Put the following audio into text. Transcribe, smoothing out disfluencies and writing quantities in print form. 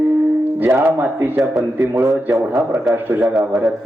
ज्या मातीच्या पंतीमुळं जेवढा प्रकाश तुझ्या गाभाऱ्यात.